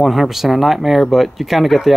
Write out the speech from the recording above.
100% a nightmare, but you kind of get the